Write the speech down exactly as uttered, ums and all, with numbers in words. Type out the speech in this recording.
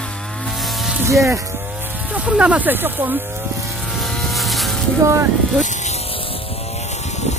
이제 조금 남았어요. 조금. 이거.